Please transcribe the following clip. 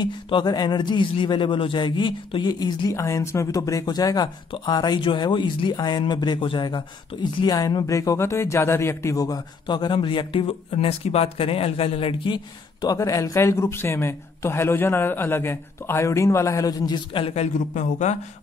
तो अगर energy easily available हो जाएगी तो ये इजिली आयंस में भी तो ब्रेक हो जाएगा, तो Ri जो है वो इजिली आयन में ब्रेक हो जाएगा। तो इजिली आयन में ब्रेक होगा तो ये ज्यादा रिएक्टिव होगा। तो अगर हम रिएक्टिवनेस की बात करें एल्काइल हैलाइड की, तो अगर alkyl group same है तो हेलोजन अलग है, तो आयोडीन वाला हेलोजन जिस एल्काइल ग्रुप में होगा।